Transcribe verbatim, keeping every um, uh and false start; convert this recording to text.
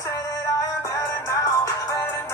Say that I am better now, better.